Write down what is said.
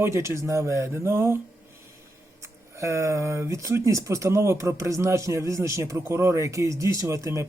Виходячи з наведеного, відсутність постанови про призначення, визначення прокурора, який здійснюватиме